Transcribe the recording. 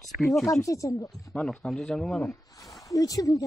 སྤིཌ་ཅོ་སྐམ་ཅེས་ཅན་པོ། མ་ནོག་སྐམ་ཅེས་ཅན་པོ་མ་ནོག། ཡུ་ཆུ་ཕིང་།